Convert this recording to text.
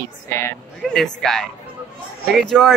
Man. Look at this guy. Look at George.